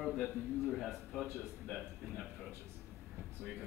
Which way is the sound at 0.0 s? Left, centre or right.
Centre.